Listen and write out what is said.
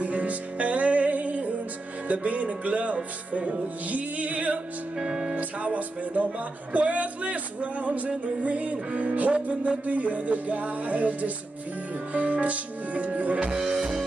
These hands, they've been in gloves for years. That's how I spend all my worthless rounds in the ring, hoping that the other guy will disappear. But you and your